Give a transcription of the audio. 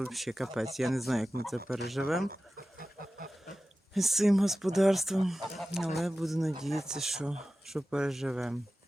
Взагалі капець. Я не знаю, як ми це переживемо з цим господарством, але буду надіятися, що переживемо.